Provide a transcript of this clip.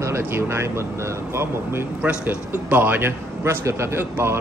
Đó là chiều nay mình có một miếng brisket ức bò nha. Brisket là cái ức bò.